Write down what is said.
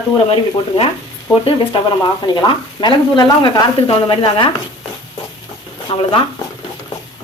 தூர மாதிரி இப்படி போட்டுருங்க. போட்டு இப்படியே ஸ்டவ்வை நம்ம ஆஃப் பண்ணிக்கலாம். மிளகு தூளெல்லாம் உங்கள் காரத்துக்கு தகுந்த மாதிரி தாங்க. அவ்வளோதான்.